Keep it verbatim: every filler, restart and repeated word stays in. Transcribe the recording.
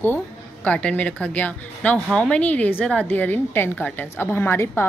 को कार्टन में रखा गया। Now how many eraser are there in ten cartons? अब हमारे पास।